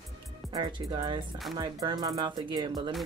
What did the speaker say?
All right, you guys, I might burn my mouth again, but let me